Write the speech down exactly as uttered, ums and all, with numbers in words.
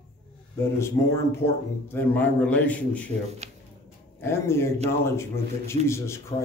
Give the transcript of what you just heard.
that is more important than my relationship and the acknowledgement that Jesus Christ.